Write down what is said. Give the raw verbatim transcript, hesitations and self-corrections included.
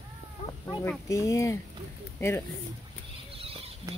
Over there. Pero,